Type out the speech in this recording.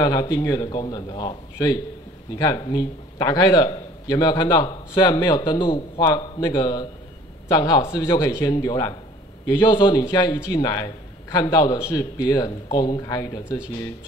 它订阅的功能的哦。所以你看，你打开的有没有看到？虽然没有登录那个账号，是不是就可以先浏览？也就是说，你现在一进来看到的是别人公开的这些。